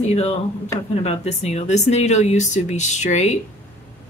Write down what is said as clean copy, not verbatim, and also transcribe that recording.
Needle, I'm talking about this needle. This needle used to be straight.